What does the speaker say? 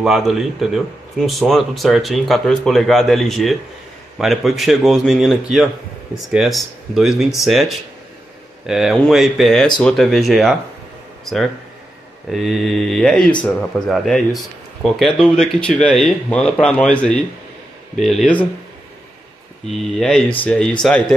Lado ali, entendeu? Funciona tudo certinho, 14 polegadas LG. Mas depois que chegou os meninos aqui, ó, esquece, 227. Um é IPS, o outro é VGA, certo? E é isso, rapaziada, é isso. Qualquer dúvida que tiver aí, manda pra nós aí, beleza? E é isso, é isso. Ah, e tem